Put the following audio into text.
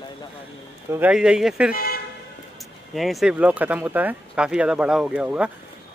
तो गाइस यही है, फिर यहीं से ब्लॉग ख़त्म होता है। काफ़ी ज़्यादा बड़ा हो गया होगा।